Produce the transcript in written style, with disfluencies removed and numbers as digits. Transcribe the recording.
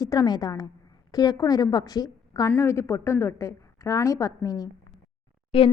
ചിത്രമേതാണ്? കിഴക്കുണരും പക്ഷി, കണ്ണെഴുതി പൊട്ടും തൊട്ട്, റാണി പത്മിനി.